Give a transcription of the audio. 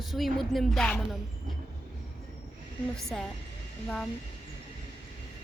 Своїм одним демоном. Ну все, вам.